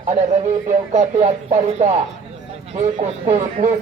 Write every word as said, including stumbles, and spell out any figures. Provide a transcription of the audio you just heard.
आणि रवी देवकाते आटपाडीचा ही कुस्ती एकवीस.